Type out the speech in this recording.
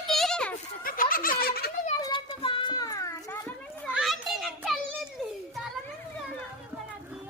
తల మీద చల్లింది. తల మీద చల్లింది.